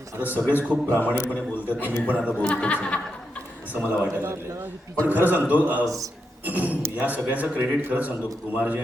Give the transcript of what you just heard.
आता सगळेच खूप प्रामाणिकपणे बोलतात, तुम्ही पण आता बोलतोच नाही असं मला वाटायला लागलंय. पण खरं सांगतो, या सगळ्याचं क्रेडिट खरं सांगतो कुमारजी.